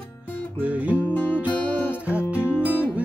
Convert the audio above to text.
Where you just have to.